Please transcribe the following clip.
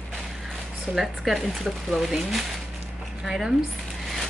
So let's get into the clothing items.